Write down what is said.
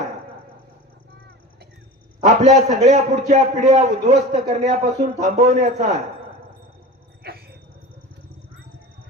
आपल्या सगळ्या पुढच्या पिढ्या उद्ध्वस्त करण्यापासून थांबवण्याचा.